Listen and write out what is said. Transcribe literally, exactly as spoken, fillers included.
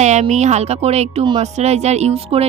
তাই আমি হালকা করে একটু ময়শ্চারাইজার ইউজ করে।